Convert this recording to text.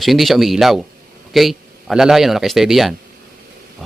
So, hindi siya umiilaw. Okay? Alala yan, oh, naka-steady yan.